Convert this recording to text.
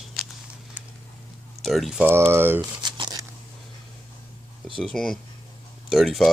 35. Is this one? 35.